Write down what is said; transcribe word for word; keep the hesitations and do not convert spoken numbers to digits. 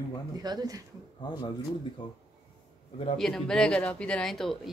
दिखा दो इधर। हाँ ना, ज़रूर दिखाओ। अगर आप ये नंबर है, अगर आप इधर आएँ तो।